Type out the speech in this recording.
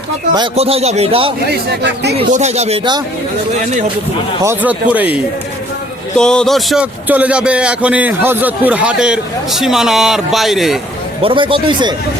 ভাই কোথায় যাবে এটা? কোথায় যাবে এটা? হজরতপুরেই। তো দর্শক চলে যাবে এখনই হজরতপুর হাটের সীমানার বাইরে। বড় ভাই কত হইছে?